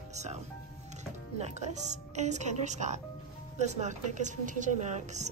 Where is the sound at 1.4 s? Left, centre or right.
Centre.